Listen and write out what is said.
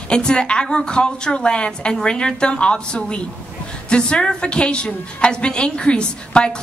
Into the agricultural lands and rendered them obsolete. Desertification has been increased by